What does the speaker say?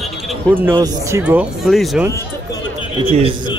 Who knows Kigo Prison? It is.